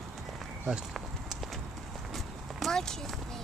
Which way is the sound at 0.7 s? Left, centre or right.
Centre.